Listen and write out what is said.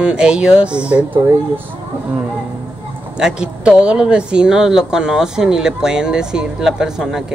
Ellos. Invento de ellos. Aquí todos los vecinos lo conocen y le pueden decir la persona que.